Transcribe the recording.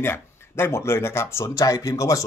เนี่ยได้หมดเลยนะครับ สนใจพิมพ์คำว่า